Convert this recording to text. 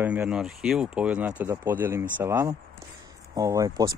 Pravim jednu arhivu, pa ujedno eto da podelim i sa vama.